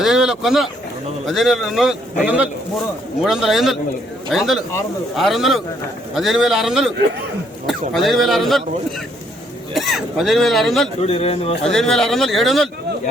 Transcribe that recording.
15,100, 15,200, 200, 300, 500, 500, 600, 15,600, 15,600, 15,600, 15,600, 700.